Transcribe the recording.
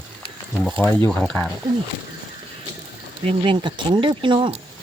มันบ่ค่อยอยู่ข้าง อุ้ย แวงแวงกับแข็งเด้อพี่น้อง